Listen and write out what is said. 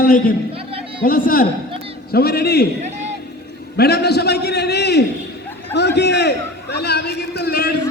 রাখেন। বলো স্যার, সবাই রেডি? ম্যাডামরা সবাই কি রেডি? ওকে, তাহলে আমি কিন্তু লেটস.